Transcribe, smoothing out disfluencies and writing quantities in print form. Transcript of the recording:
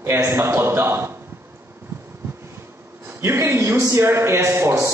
As the Podda. You can use here as for.